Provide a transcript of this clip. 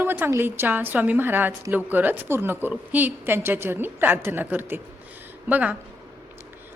चांगली इच्छा स्वामी महाराज लवकरच पूर्ण करू ही त्यांच्या चरणी प्रार्थना करते. बघा.